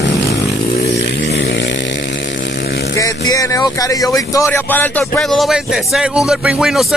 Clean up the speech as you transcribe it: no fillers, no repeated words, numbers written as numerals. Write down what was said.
Que tiene Oscarillo. Victoria para el Torpedo 220. Segundo el Pingüino.